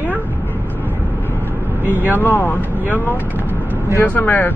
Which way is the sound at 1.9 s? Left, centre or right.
Right.